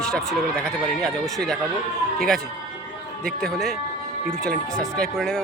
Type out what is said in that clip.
Disturb ছিল বলে দেখাতে পারিনি, আজ অবশ্যই দেখাবো, ঠিক আছে? দেখতে হলে ইউটিউব চ্যানেলটিকে সাবস্ক্রাইব করে নেবে।